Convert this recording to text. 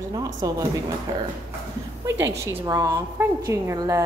Not so loving with her. We think she's wrong. Frank Jr.